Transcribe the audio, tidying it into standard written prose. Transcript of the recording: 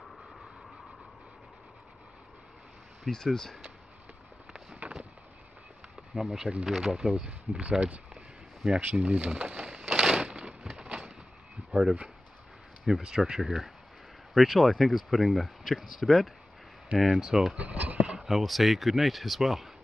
Pieces. Not much I can do about those, and besides, we actually need them. They're part of the infrastructure here. Rachel, I think, is putting the chickens to bed, and so I will say goodnight as well.